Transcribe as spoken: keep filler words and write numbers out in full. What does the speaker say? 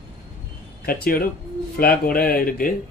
கட்சியோட ஃப்ளாக்கோட இருக்குது.